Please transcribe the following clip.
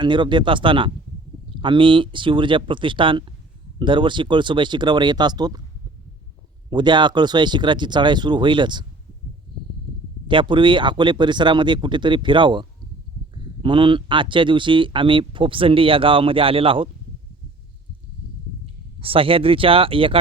निरोप देत असताना आम्ही शिवऊर्जा प्रतिष्ठान दरवर्षी कळसुबाई शिखरावर येत असतो. उद्या कळसुबाई शिखराची चढाई सुरू होईलच. त्यापूर्वी अकोले परिसरामध्ये कुठेतरी फिरावं म्हणून आजच्या दिवशी आम्ही फोफसंडी या गावामध्ये आलेलो आहोत. सह्याद्रीच्या एका.